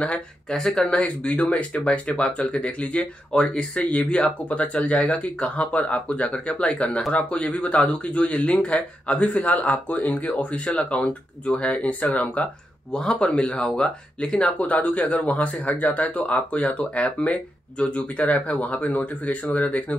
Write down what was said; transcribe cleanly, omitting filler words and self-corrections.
है। कैसे करना है इस वीडियो में step by step आप चल के देख लीजिए और इससे ये भी आपको पता चल जाएगा कि कहां पर आपको जाकर के अप्लाई करना है। और आपको ये भी बता दूं कि जो ये लिंक है अभी फिलहाल आपको इनके ऑफिशियल अकाउंट जो है इंस्टाग्राम का वहां पर मिल रहा होगा, लेकिन आपको बता दूं कि अगर वहां से हट जाता है तो आपको या तो ऐप में जो जुपिटर ऐप है वहां पे नोटिफिकेशन वगैरह देखने